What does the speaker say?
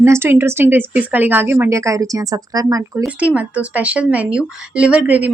ಇನ್ನಷ್ಟು ಇಂಟ್ರೆಸ್ಟಿಂಗ್ ರೆಸಿಪೀಸ್ಗಳಿಗಾಗಿ ಮಂಡ್ಯ ಕಾಯಿ ರುಚಿಯನ್ನು ಸಬ್ಸ್ಕ್ರೈಬ್ ಮಾಡ್ಕೊಳ್ಳಿ. ಮತ್ತು special menu liver gravy.